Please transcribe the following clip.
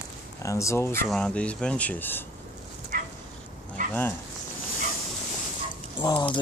And it's always around these benches. Like that. Well,